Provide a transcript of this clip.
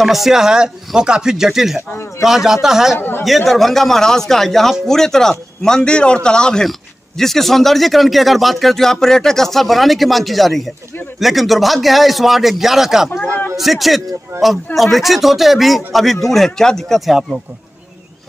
समस्या है वो काफी जटिल है। कहा जाता है ये दरभंगा महाराज का यहाँ पूरे तरह मंदिर और तालाब है, जिसके सौंदर्यीकरण की अगर बात करें तो यहाँ पर्यटक स्थल बनाने की मांग की जा रही है, लेकिन दुर्भाग्य है इस वार्ड 11 का शिक्षित और विकसित होते भी अभी दूर है। क्या दिक्कत है आप लोगों को?